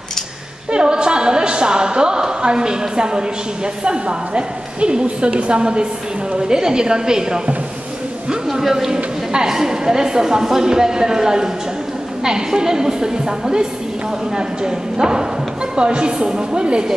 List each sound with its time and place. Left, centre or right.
0.7 s a woman's voice: right
8.5 s a man's voice: centre